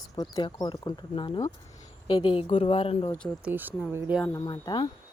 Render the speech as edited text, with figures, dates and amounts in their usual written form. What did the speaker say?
మనస్ఫూర్తిగా కోరుకుంటున్నాను. ఇది గురువారం రోజు తీసిన వీడియో అన్నమాట.